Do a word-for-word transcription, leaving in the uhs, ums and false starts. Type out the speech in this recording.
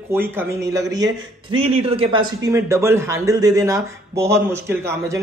कोई कमी नहीं लग रही है। Three litre capacity में डबल हैंडल दे देना बहुत मुश्किल काम है।